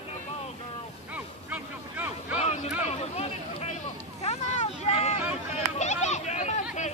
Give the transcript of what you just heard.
Come on, Jack. Kick it.